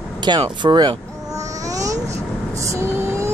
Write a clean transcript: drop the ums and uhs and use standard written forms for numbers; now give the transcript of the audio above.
Count, for real. 1, 2.